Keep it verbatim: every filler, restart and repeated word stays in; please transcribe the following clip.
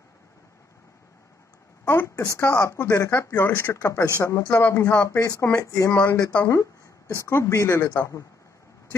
और इसका आपको दे रखा है प्योर स्टेट का प्रेशर, मतलब अब यहाँ पे इसको मैं ए मान लेता हूँ, इसको बी ले लेता हूँ। ठीक।